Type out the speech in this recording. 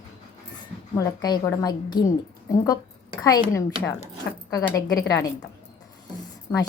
ములక్కాయ కూడా మగ్గింది. ఇంకొక 5 నిమిషాలు చక్కగా దగ్గరికి రానిద్దాం. మా.